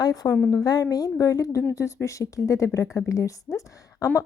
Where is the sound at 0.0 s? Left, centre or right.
Left.